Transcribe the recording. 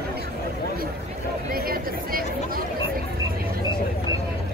They had the six.